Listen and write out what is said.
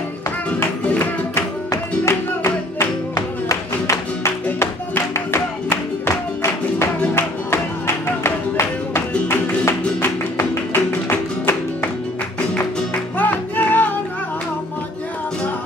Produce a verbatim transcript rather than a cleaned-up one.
Mañana, mañana.